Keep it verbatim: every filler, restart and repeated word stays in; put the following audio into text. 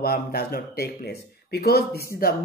Ovum does not take place, because this is the.